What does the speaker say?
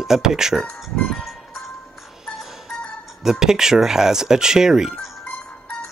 A picture. The picture has a cherry.